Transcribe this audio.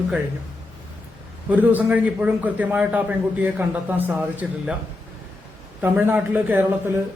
കഴിഞ്ഞു. ഒരു ദിവസം കഴിഞ്ഞ് ഇപ്പോഴും കൃത്യമായിട്ട് ആ പെൺകുട്ടിയെ കണ്ടെത്താൻ സാധിച്ചിട്ടില്ല. തമിഴ്നാട്ടിൽ, കേരളത്തിൽ